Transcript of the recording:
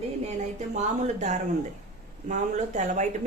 నేనైతే మామూలు దారం ఉంది, మామూలు తెల్ల వైట్.